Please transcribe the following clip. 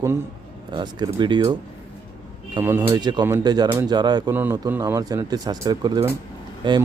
আজকের ভিডিও কেমন হয়েছে কমেন্টে জানাবেন। যারা এখনও নতুন আমার চ্যানেলটি সাবস্ক্রাইব করে দেবেন। এই।